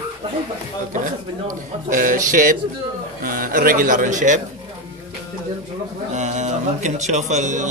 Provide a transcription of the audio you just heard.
Okay. Shape irregular in shape. ممكن تشوف.